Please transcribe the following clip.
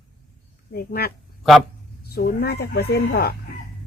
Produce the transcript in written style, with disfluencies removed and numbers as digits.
เลขมัก ครับ ศูนย์มาจากเปอร์เซ็นต์พ่อ